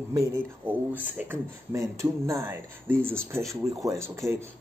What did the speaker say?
Minute or second, man. Tonight, this is a special request, okay?